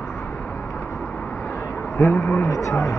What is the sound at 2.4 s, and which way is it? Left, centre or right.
Speech, left.